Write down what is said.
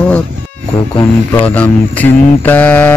Khokon Pradhan Chinta.